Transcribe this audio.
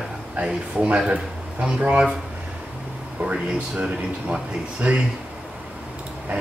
A formatted thumb drive already inserted into my PC.